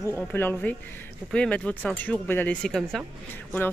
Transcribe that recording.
On peut l'enlever. Vous pouvez mettre votre ceinture, vous pouvez la laisser comme ça. On a